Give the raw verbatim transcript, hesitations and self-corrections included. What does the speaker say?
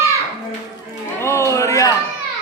Morya.